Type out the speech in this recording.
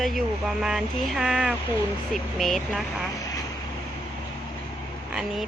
จะอยู่ประมาณที่5 คูณ 10 เมตรนะคะ อันนี้